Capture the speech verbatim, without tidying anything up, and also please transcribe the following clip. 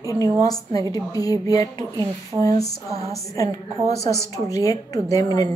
Anyone's negative behavior to influence us and cause us to react to them in a